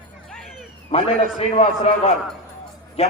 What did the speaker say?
మల్లెల శ్రీనివాసరావు గారు.